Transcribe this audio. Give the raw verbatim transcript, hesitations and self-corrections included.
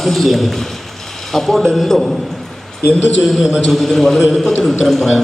ചെയ്യാൻ പറ്റും. അപ്പോൾ ഡെൻഡ്രോൺ എന്തു ചെയ്യുന്നു എന്ന ചോദ്യത്തിന് വളരെ എളുപ്പത്തിൽ ഉത്തരം പറയാൻ.